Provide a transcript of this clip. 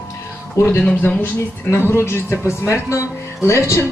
Орденом за мужність нагороджується посмертно Левченко.